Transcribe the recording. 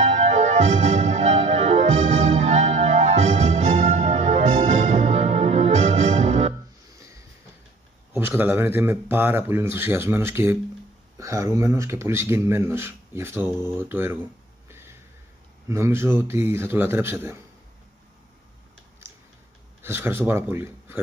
Όπως καταλαβαίνετε, είμαι πάρα πολύ ενθουσιασμένος και χαρούμενος και πολύ συγκινημένος για αυτό το έργο. Νομίζω ότι θα το λατρέψετε. Σας ευχαριστώ πάρα πολύ.